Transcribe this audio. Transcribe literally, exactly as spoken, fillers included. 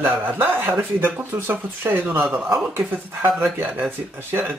الأبعاد. لا أعرف إذا كنتم سوف تشاهدون هذا الأمر كيف تتحرك يعني هذه الأشياء.